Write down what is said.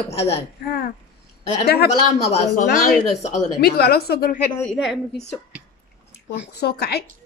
Ku xadaay. Haa. Yani balaamaba Soomaalida socda. Mid waa loo soo galay, waxay dhahday, Ilaahay amarkiisa waan kusoo kacay.